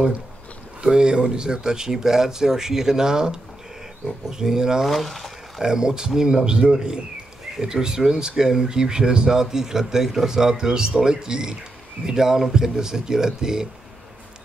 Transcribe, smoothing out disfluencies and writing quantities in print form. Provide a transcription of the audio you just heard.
To je jeho disertační práce rozšířená, nebo pozměněná, Mocným navzdory. Je to studentské hnutí v 60. letech 20. století, vydáno před 10 lety.